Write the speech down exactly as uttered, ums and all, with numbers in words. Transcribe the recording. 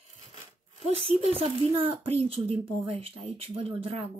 Posibil să vină prințul din povește. Aici văd o dragoste.